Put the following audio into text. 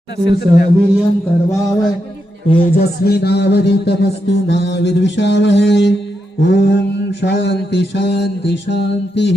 सह वीर्यं करवावहै तेजस्विनावधीतमस्तु मा विद्विषावहै. ओम शांती शांती शांती.